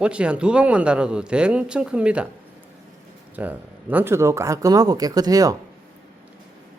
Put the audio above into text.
꽃이 한 두 방만 달아도 엄청 큽니다. 자, 난초도 깔끔하고 깨끗해요.